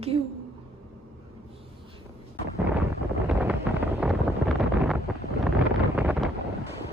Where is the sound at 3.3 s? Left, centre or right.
Centre.